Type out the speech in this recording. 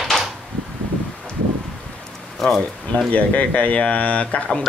Rồi nên về cái cây cắt ống.